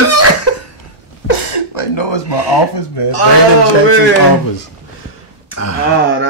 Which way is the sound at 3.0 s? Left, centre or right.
Left.